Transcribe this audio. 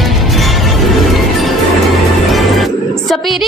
सपेरे।